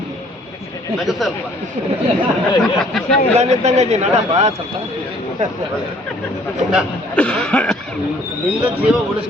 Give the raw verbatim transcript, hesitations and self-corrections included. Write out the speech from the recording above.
ನಗು ಸ್ವಲ್ಪ. ಇಲ್ಲ, ನಿಂತಂಗೆ ನಡಪ್ಪ ಸ್ವಲ್ಪ. ನಿನ್ನ ಜೀವ ಉಳಿಸ್.